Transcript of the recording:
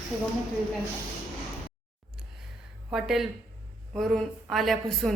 सगळं मटेरियल त्यांचं. हॉटेलवरून आल्यापासून.